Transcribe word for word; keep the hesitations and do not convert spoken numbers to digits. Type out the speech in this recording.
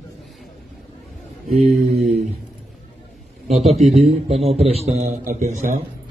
E nós está pedindo para não prestar atenção.